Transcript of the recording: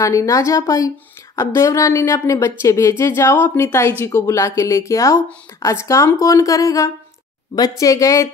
ना जा पाई। अब देवरानी ने अपने बच्चे भेजे, जाओ अपनी ताई जी को बुला के लेके आओ, आज काम कौन करेगा। बच्चे गए।